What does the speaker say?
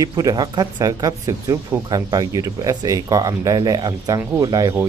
ၽူႈတွႆႇႁွၵ်ႈ ၶတ်းၸႂ်ၵပ်းသိုပ်ႇၸူး ၽူႈၶၢၼ်ပၢၵ်ႇ UWSA ၵေႃႈ ဢမ်ႇလႆႈလႄႈ ဢမ်ႇၸၢင်ႈႁူႉလႆႈႁူဝ်